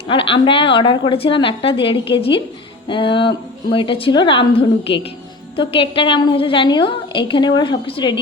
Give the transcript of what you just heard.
আর আমরা অর্ডার করেছিলাম একটা 1.5 কেজির, এটা ছিল রামধনু কেক। তো কেকটা কেমন হয়েছে জানিও। এখানে ওরা সব কিছু রেডি।